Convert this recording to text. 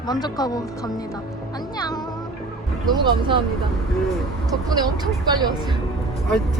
만족하고 갑니다. 안녕. 너무 감사합니다. 예. 덕분에 엄청 빨리 왔어요. 아니.